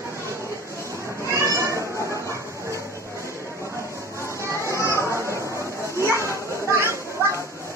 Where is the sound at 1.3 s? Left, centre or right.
Right.